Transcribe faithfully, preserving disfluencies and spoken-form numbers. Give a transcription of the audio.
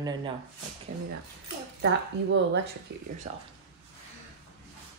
No, no. Give me that. That you will electrocute yourself.